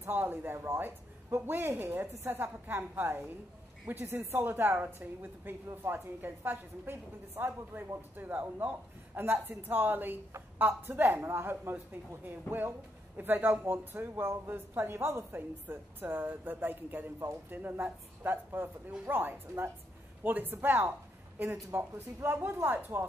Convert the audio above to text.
Entirely their right, but we're here to set up a campaign which is in solidarity with the people who are fighting against fascism. People can decide whether they want to do that or not, and that's entirely up to them, and I hope most people here will. If they don't want to, well, there's plenty of other things that they can get involved in, and that's perfectly all right, and that's what it's about in a democracy. But I would like to ask